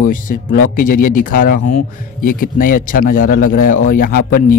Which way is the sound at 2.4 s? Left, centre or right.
Left.